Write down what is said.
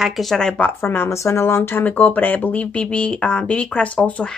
Package that I bought from Amazon a long time ago, but I believe Beebeecraft also